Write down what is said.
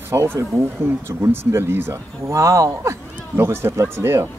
VfL Bochum zugunsten der Lisa. Wow. Noch ist der Platz leer.